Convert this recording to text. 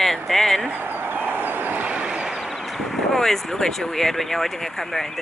And then people always look at you weird when you're holding a camera in the